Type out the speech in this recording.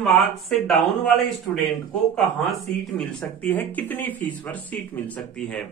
Marks से down वाले student को कहां सीट मिल सकती है, कितनी फीस पर सीट मिल सकती है।